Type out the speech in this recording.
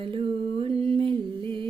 ലോൻ മെല്ലെ.